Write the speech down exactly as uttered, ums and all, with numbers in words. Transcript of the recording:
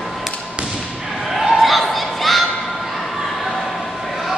Justin, jump!